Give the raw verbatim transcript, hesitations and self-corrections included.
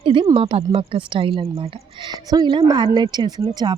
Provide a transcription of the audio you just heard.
ఇది మా పద్మక్క స్టైల్ అనమాట. సో ఇలా మ్యారినేట్ చేసిన చేప.